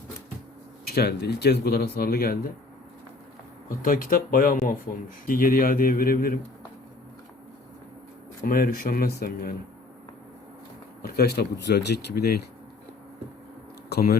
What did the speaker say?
Geldi. İlk kez bu kadar hasarlı geldi. Hatta kitap bayağı mahvolmuş. Ki geri iadeye verebilirim. Ama eğer üşenmezsem yani. Arkadaşlar, bu düzelecek gibi değil. Kamera.